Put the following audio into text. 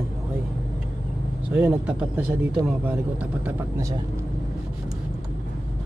Okay. So yun, nagtapat na siya dito mga pare ko. Tapat-tapat na siya.